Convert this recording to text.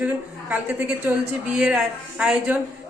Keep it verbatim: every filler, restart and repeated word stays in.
কালকে থেকে চলছে বিয়ের আয়োজন।